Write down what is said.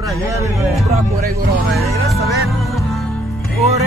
पूरा कोहरा ही कोहरा हो रहा है। और।